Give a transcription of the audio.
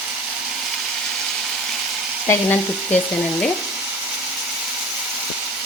తగినంత ఉప్పు వేసానండి.